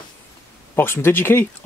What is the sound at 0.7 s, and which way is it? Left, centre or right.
Speech, left.